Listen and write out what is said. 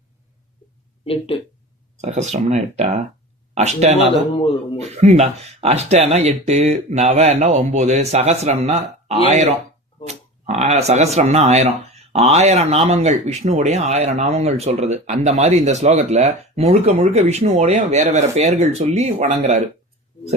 8. சகஸ்ரம்னா 8ஆ? அஷ்டனா 9. அஷ்டனா 8, நவன்னா 9, சகஸ்ரம்னா 1000. சகஸ்ரம்னா 1000. 1000 நாமங்கள், விஷ்ணுவோடைய 1000 நாமங்கள் சொல்றது. அந்த மாதிரி இந்த ஸ்லோகத்துல முழுக்க முழுக்க விஷ்ணுவோடைய வேற வேற பெயர்கள் சொல்லி வணங்குறாரு.